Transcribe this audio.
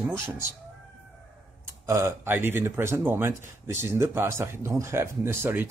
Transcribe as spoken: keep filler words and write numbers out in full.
Emotions. Uh, I live in the present moment. This is in the past. I don't have necessarily.